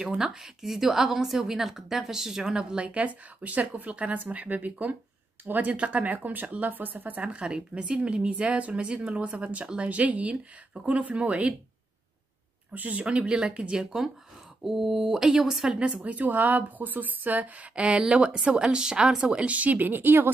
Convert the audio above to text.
كيزيدوا avancer بينا القدام، فشجعونا باللايكات واشتركوا في القناة، مرحبا بكم. وغادي نتلاقى معكم ان شاء الله في وصفات عن قريب، مزيد من الهميزات والمزيد من الوصفات ان شاء الله جايين، فكونوا في الموعد وشجعوني ب les likes ديالكم. واي وصفه البنات بغيتوها بخصوص سواء الشعر سواء الشيب، يعني اي.